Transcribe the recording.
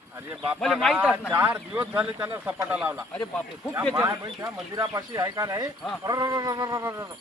अरे बापा, मला माहीतच नाही. 4 दिवस झाले त्यानं सपाटा लावला. अरे बापरे, खूप पेते. त्या माय बहीण त्या मंदिरापाशी आहे का नाही? हा. अररररररररर.